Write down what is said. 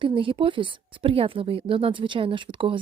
Активний гіпофіз сприятливий до надзвичайно швидкого.